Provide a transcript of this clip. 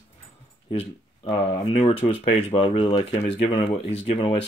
I'm newer to his page, but I really like him. He's giving away.